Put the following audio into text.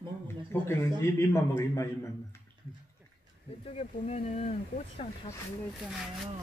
토끼는 입만 먹어, 입만, 입만. 이쪽에 보면은 꽃이랑 다 달려 있잖아요.